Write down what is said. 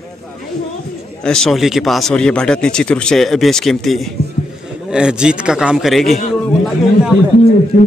सोहली के पास और ये बढ़त निश्चित रूप से बेशकीमती जीत का काम करेगी।